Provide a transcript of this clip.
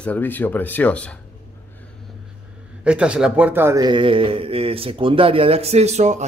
Servicio preciosa. Esta es la puerta secundaria de acceso.